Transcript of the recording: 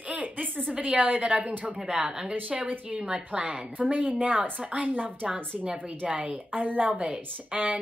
This is a video that I've been talking about. I'm going to share with you my plan. For me now, it's like I love dancing every day. I love it. And